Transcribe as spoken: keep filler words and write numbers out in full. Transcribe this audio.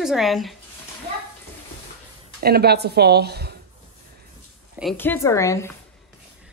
Are in. Yep. And about to fall. And kids are in.